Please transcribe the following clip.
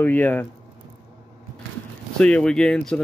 So yeah, we get into the